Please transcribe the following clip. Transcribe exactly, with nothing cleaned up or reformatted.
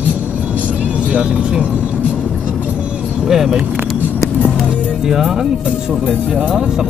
Zia hrim hrim thu em mai. Tian kan chhuak leh chiah.